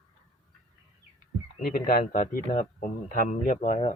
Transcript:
นี่เป็นการสาธิตนะครับ ผมทำเรียบร้อยแล้ว